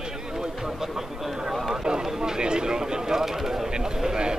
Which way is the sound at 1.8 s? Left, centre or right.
Right.